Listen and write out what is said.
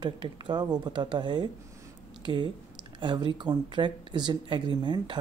Act का वो बताता है कि every contract is an agreement.